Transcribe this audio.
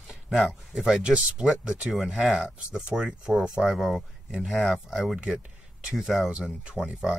Now, if I just split the two in halves, the 4050 in half, I would get 2025.